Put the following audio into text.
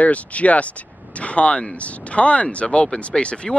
There's just tons, tons of open space. If you